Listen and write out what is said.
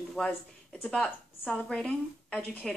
Was it's about celebrating, educating.